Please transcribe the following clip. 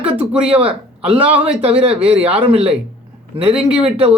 வணக்கத்துக்குரியவர் அல்லாஹுவை தவிர வேறு யாரும் இல்லை. நெருங்கிவிட்ட.